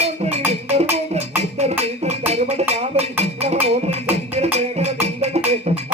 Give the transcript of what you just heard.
தருமத யாவரி நம சந்திரசேகர.